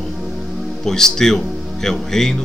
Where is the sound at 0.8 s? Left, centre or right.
Centre.